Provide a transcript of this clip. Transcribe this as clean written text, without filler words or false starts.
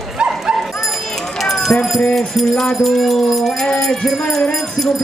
Sempre sul lato Germano Lorenzi.